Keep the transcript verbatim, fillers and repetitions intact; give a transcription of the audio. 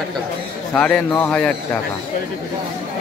সাড়ে ন হাজার টাকা।